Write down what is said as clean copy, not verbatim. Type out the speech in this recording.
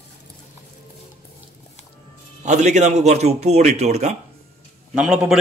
അതിലേക്ക് നമുക്ക് കുറച്ച് ഉപ്പ് കൂടി ഇട്ട് കൊടുക്കാം. നമ്മളിപ്പോൾ ഇവിടെ